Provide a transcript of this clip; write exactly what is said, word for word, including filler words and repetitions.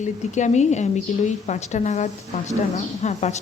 দিকে আমি বিকেল ওই পাঁচটা নাগাদ, পাঁচটা না, হ্যাঁ পাঁচটা।